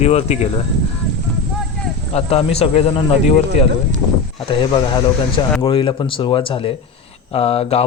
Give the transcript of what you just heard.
नदीवरती गेलो आहे. आता आम्ही सगळेजण नदीवरती आलो आहे. आता हे बघा, ह्या लोकांच्या आंघोळीला पण सुरुवात झाली. गाव.